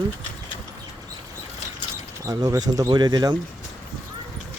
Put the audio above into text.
আর location তো বলে দিলাম।